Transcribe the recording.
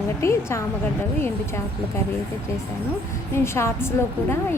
ఒకటి చామగడ్డలు ఎండు చేపల కర్రీ అయితే చేశాను. నేను షార్ట్స్లో కూడా.